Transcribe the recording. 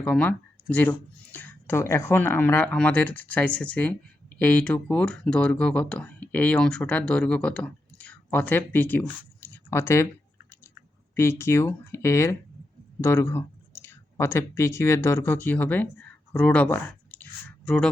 কমা 0। তো এখন আমরা আমাদের চাইছে যে এইটুকুর দৈর্ঘ্য কত, এই অংশটার দৈর্ঘ্য কত, অতএব পি কিউ, অতএব পি কিউ এর দৈর্ঘ্য, অতএব পি কিউ এর দৈর্ঘ্য কী হবে? Root over.